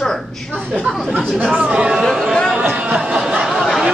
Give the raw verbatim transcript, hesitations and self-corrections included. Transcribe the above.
Church.